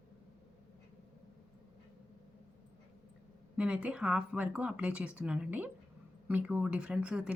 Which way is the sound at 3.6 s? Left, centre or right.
Centre.